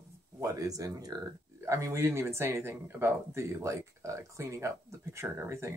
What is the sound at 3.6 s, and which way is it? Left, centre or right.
Speech, right.